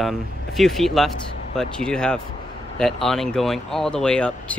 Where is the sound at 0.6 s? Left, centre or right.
Centre.